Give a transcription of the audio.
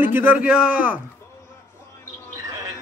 किधर गया?